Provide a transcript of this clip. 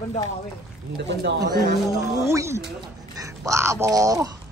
Double door โอ้ย บ้าบอ